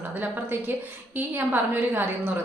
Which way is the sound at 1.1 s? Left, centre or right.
Right.